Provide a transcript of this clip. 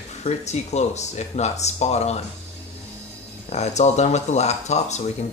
Pretty close, if not spot on. It's all done with the laptop, so we can